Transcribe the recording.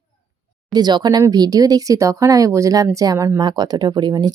কিন্তু যখন আমি ভিডিও দেখছি তখন আমি বুঝলাম যে আমার মা কতটা পরিমাণে।